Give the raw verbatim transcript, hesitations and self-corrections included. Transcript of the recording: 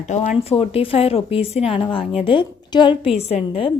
One forty five റുപ്പീസിനാണ് വാങ്ങിയത്. Twelve piece ഉണ്ട്.